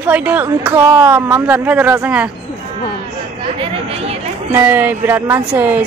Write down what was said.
फैदो ओंखाम माम जानो फैदो र' जोङो। नै बिराद मानसि।